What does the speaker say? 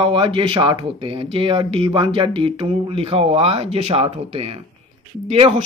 हुआ ये शार्ट होते हैं, ये D1 या D2 लिखा हुआ है, ये शार्ट होते हैं। ये।